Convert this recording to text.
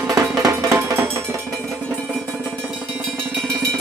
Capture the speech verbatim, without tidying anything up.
(no speech)